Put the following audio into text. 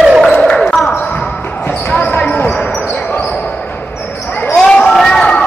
Przeszkadzaj mu!